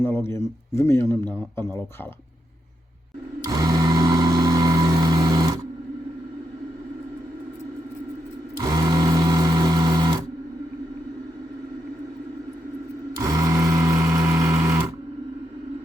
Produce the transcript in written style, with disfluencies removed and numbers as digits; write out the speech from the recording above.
Analogiem wymienionym na analog Hala.